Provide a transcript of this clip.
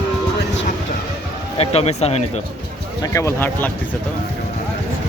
একটা বেচা হয়নি তো? না কেবল হাট লাগতেছে তো।